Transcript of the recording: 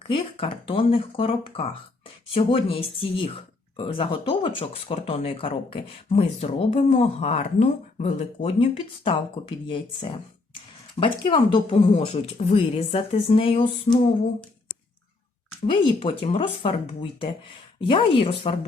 Таких картонних коробках. Сьогодні із цих заготовочок з картонної коробки ми зробимо гарну великодню підставку під яйце. Батьки вам допоможуть вирізати з неї основу. Ви її потім розфарбуйте. Я її розфарбую.